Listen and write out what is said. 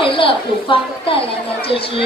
乐五方带来的这支。